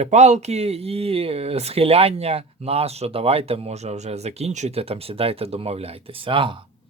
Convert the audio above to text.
Перепалки і схиляння нас, що давайте, може, вже закінчуйте, там сідайте, домовляйтеся. Ага.